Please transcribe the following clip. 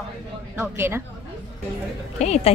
Noj ua ke na.